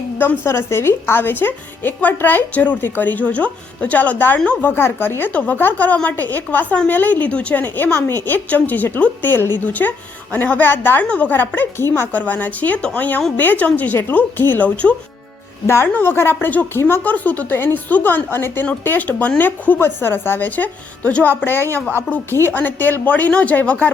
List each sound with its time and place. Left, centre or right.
0.2 s speech: left
15.6 s speech: left
15.9 s speech: centre